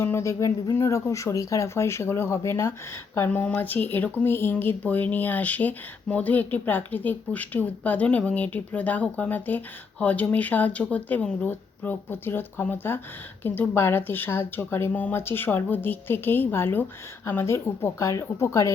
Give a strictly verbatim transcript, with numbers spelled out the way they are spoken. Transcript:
জন্য দেখবেন বিভিন্ন রকম শরীর খারাপ হয়, সেগুলো হবে না, কারণ মৌমাছি এরকমই ইঙ্গিত বয়ে নিয়ে আসে। মধু একটি প্রাকৃতিক পুষ্টি উৎপাদন এবং এটি প্রদাহ কমাতে, হজমে সাহায্য করতে এবং রোগ রোগ প্রতিরোধ ক্ষমতা কিন্তু বাড়াতে সাহায্য করে। মৌমাছি সর্বদিক থেকেই ভালো, আমাদের উপকার উপকারে।